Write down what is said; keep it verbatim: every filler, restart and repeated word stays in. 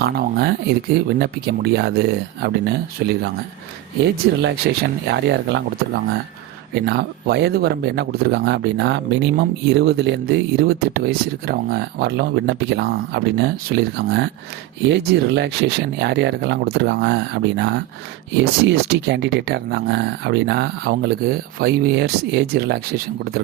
ஆனவங்க இதுக்கு விண்ணப்பிக்க முடியாது அப்படின்னு சொல்லியிருக்காங்க. ஏஜ் ரிலாக்ஸேஷன் யார் யாருக்கெல்லாம் கொடுத்துருக்காங்க அப்படின்னா, வயது வரம்பு என்ன கொடுத்துருக்காங்க அப்படின்னா, மினிமம் இருபதுலேருந்து இருபத்தெட்டு வயசு இருக்கிறவங்க வரலும் விண்ணப்பிக்கலாம் அப்படின்னு சொல்லியிருக்காங்க. ஏஜ் ரிலாக்ஸேஷன் யார் யாருக்கெல்லாம் கொடுத்துருக்காங்க அப்படின்னா, எஸ்சி எஸ்டி கேண்டிடேட்டாக இருந்தாங்க அப்படின்னா அவங்களுக்கு five years age relaxation கொடுத்துருக்காங்க.